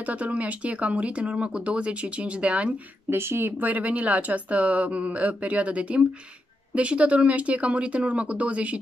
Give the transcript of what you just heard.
Toată lumea știe că a murit în urmă cu 25 de ani, deși voi reveni la această perioadă de timp. Deși toată lumea știe că a murit în urmă cu 25